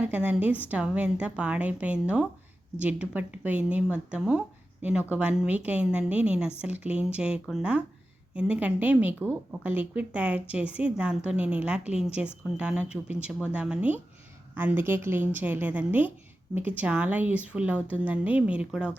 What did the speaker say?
కదండి, స్టవ్ ఎంత పాడైపోయిందో, జిడ్డు పట్టిపోయింది మొత్తము. నేను ఒక 1 వీక్ అయిందండి నేను అస్సలు క్లీన్ చేయకుండా. ఎందుకంటే మీకు ఒక లిక్విడ్ తయారు చేసి దాంతో నేను ఎలా క్లీన్ చేసుకుంటానో చూపించబోదామని అందుకే క్లీన్ చేయలేదండి. మీకు చాలా యూస్ఫుల్ అవుతుందండి. మీరు కూడా.